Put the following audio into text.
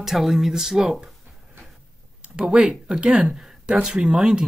Telling me the slope. But wait, again, that's reminding